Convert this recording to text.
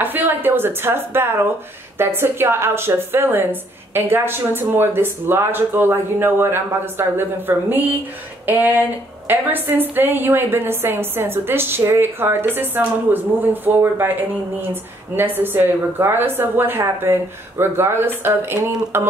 I feel like there was a tough battle that took y'all out your feelings and got you into more of this logical, like, you know what, I'm about to start living for me. And ever since then, you ain't been the same since. With this Chariot card, this is someone who is moving forward by any means necessary, regardless of what happened, regardless of any